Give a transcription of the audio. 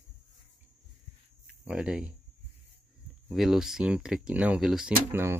Olha aí. Velocímetro aqui. Não, velocímetro não.